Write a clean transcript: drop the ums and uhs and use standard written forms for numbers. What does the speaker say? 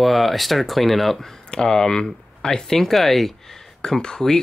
I started cleaning up. I think I completely